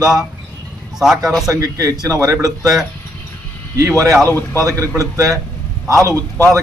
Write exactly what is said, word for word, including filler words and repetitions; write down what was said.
ಸಹಕಾರ ಸಂಘಕ್ಕೆ ಹೆಚ್ಚಿನ ಹೊರೆ ಬೀಳುತ್ತೆ. ಈ ಹೊರೆ ಹಾಲು ಉತ್ಪಾದಕರಿಗೆ ಬೀಳುತ್ತೆ. ಹಾಲು ಉತ್ಪಾದಕ.